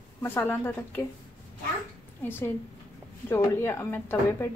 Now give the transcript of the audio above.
मसाला अंदर रख के इसे जोड़ लिया। अब मैं तवे पर।